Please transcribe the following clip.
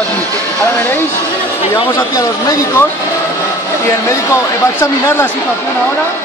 Aquí. Ahora veréis que llevamos hacia los médicos y el médico va a examinar la situación ahora.